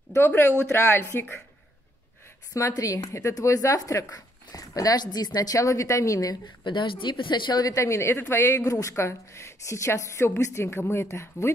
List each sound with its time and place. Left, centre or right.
0.2 s a woman's voice: left
2.5 s speech: left
7.1 s a woman's voice: left
7.7 s a woman's voice: left